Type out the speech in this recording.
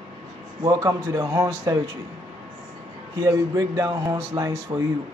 Welcome to the Horns territory. Here we break down horns lines for you.